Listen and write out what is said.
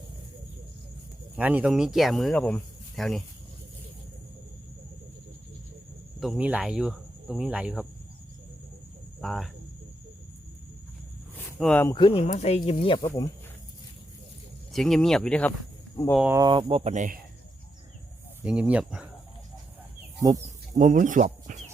งานนี้ต้องมีแก้มือครับผม แถวนี้ ต้องมีหลายอยู่ต้องมีหลายอยู่ครับ ปลา เมื่อคืนนี้มาใส่เงียบๆครับผม เสียงเงียบๆอยู่เด้ครับบ่ปานใด เสียงเงียบๆบ่บุญสวบ